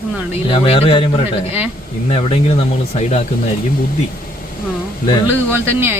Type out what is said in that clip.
ഞാൻ വേറൊരു കാര്യം പറയട്ടെ, ഇന്ന് എവിടെയെങ്കിലും നമ്മൾ സൈഡാക്കുന്നതായിരിക്കും ബുദ്ധി. ഇതുപോലെ തന്നെയാ.